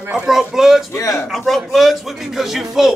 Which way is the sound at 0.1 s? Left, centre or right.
Centre.